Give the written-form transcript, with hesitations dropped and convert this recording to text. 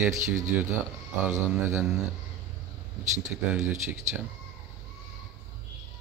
Diğerki videoda arızanın nedenini için tekrar video çekeceğim.